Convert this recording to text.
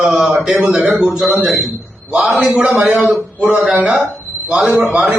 Table దగ్గర కూర్చోవడం జరిగింది. వారిని కూడా మర్యాద పూర్వకంగా వారిని.